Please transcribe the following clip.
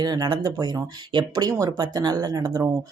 நடந்து போயிடும். எப்படியும் ஒரு 10 நாளில் நடந்துடும்.